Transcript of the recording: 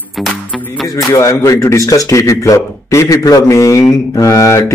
In this video, I am going to discuss T flip-flop. T flip-flop mean